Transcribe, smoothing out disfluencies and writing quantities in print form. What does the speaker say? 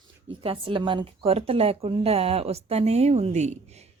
ఇక అసలు మనకి కొరత లేకుండా వస్తానే ఉంది.